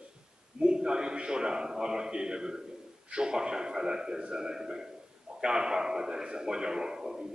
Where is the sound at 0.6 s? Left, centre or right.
Right.